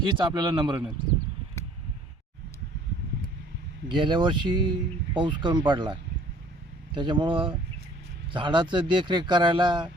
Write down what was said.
हीच आपल्याला नम्र विनंती. गेल्या वर्षी पाऊस कमी पडला, त्याच्यामुळं झाडाचं देखरेख करायला.